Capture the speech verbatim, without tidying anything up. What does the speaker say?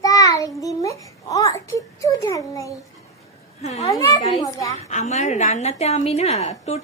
আরেক ডিমে কিচ্ছু ঝাল নাই। হ্যাঁ অনেক মজা। আমার রান্নাতে আমি না।